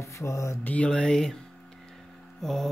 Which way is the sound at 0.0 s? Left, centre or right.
Left.